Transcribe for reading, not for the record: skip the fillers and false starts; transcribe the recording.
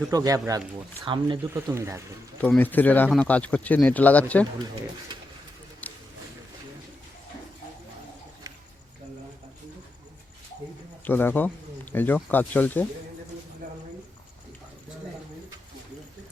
দুটো গ্যাপ রাখবো, সামনে দুটো তুমি রাখবে। তো মিস্ত্রিরা এখনো কাজ করছে, নেট লাগাচ্ছে। ভুল হয়ে গেছে। তো দেখো এই যে কাজ চলছে।